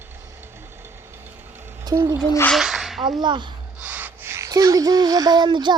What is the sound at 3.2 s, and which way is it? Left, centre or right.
Speech, right.